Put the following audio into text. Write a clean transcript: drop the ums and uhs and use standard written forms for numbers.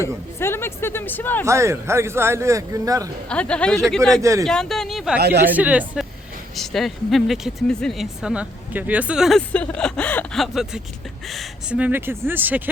Söylemek istediğim bir şey var mı? Hayır, herkese hayırlı günler. Hadi hayırlı Teşekkür günler. ederiz. Kendine iyi bak. Hadi hayırlı Görüşürüz. İşte memleketimizin insanı görüyorsunuz. Abladaki. Sizin memleketiniz şeker.